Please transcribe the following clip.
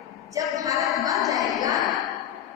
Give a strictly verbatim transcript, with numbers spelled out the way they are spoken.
जब भारत मर जाएगा।